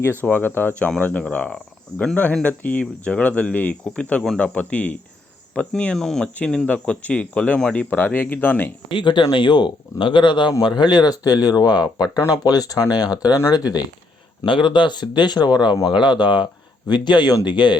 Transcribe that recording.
ಸ್ವಾಗತ. ಚಾಮರಾಜನಗರ. ಗಂಡ ಹೆಂಡತಿ ಜಗಳದಲ್ಲಿ ಕುಪಿತಗೊಂಡ ಪತಿ ಪತ್ನಿಯನ್ನು ಮಚ್ಚಿನಿಂದ ಕೊಚ್ಚಿ ಕೊಲೆ ಮಾಡಿ ಪರಾರಿಯಾಗಿದ್ದಾನೆ. ಈ ಘಟನೆಯು ನಗರದ ಮರಹಳ್ಳಿ ರಸ್ತೆಯಲ್ಲಿರುವ ಪಟ್ಟಣ ಪೊಲೀಸ್ ಠಾಣೆ ಹತ್ತಿರ ನಡೆದಿದೆ. ನಗರದ ಸಿದ್ದೇಶ್ರವರ ಮಗಳಾದ ವಿದ್ಯೆಯೊಂದಿಗೆ.